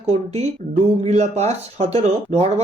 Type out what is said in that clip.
কোনটি? ডুংরিলা পাস। 17,